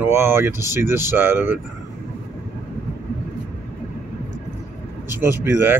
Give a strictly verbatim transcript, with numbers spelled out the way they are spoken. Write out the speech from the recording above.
A while I get to see this side of it. This must be the